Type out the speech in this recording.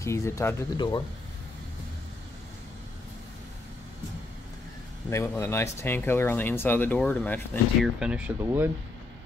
Key zip tied to the door. And they went with a nice tan color on the inside of the door to match the interior finish of the wood.